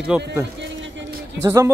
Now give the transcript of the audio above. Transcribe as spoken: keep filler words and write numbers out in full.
O'tibdi. Necha so'm?